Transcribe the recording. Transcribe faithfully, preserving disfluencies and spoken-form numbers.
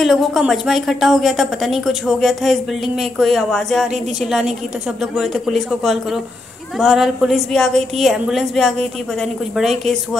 लोगों का मजमा इकट्ठा हो गया था, पता नहीं कुछ हो गया था इस बिल्डिंग में, कोई आवाज़ें आ रही थी चिल्लाने की, तो सब लोग बोल रहे थे पुलिस को कॉल करो। बहरहाल पुलिस भी आ गई थी, एम्बुलेंस भी आ गई थी, पता नहीं कुछ बड़ा ही केस हुआ।